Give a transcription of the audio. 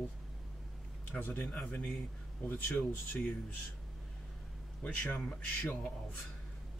as I didn't have any other tools to use, which I'm short of.